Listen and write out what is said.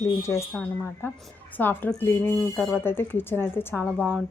Clean చేస్తాను అనమాట. So after cleaning తర్వాత అయితే కిచెన్ అయితే చాలా బాగుంటుంది.